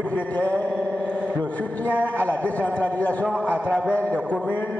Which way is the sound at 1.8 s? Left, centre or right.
Right.